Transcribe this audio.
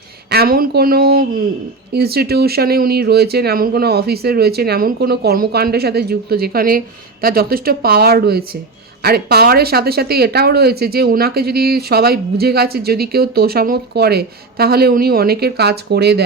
এমন কোনো ইনস্টিটিউশনে উনি রয়েছেন, এমন কোনো অফিসে রয়েছেন, এমন কোনো কর্মকাণ্ডের সাথে যুক্ত যেখানে তার যথেষ্ট পাওয়ার রয়েছে। আর পাওয়ারের সাথে সাথে এটাও রয়েছে যে ওনাকে যদি সবাই বুঝে গেছে, যদি কেউ তোষামোদ করে তাহলে উনি অনেকের কাজ করে দেয়।